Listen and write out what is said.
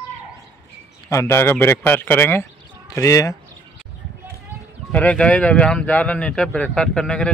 और जाकर ब्रेकफास्ट करेंगे। चलिए। अरे गाइस अभी हम जा रहे हैं नीचे ब्रेकफास्ट करने के लिए।